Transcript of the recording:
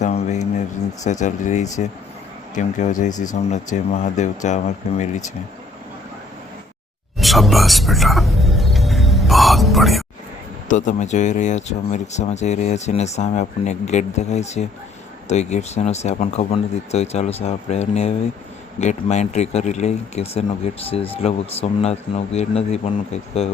બેહીને રિક્ષા ચાલી રહી છે, કેમ કે હવે જય શ્રી સોમનાથ, જય મહાદેવ. ચા અમારી ફેમિલી છે. शाबाश बेटा, बहुत बढ़िया। તો તમે જોઈ રહ્યા છો, અમે રિક્ષામાં જઈ રહ્યા છીએ અને સામે આપણને એક ગેટ દેખાય છે. તો એ ગેટ શેનો છે આપણને ખબર નથી. તો ચાલો આપણે એને હવે ગેટમાં એન્ટ્રી કરી લઈ કે શેનો ગેટ છે. લગભગ સોમનાથનો ગેટ નથી, પણ કંઈક.